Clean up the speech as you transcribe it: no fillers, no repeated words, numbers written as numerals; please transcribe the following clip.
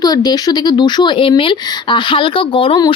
150 থেকে 200 ml হালকা গরম।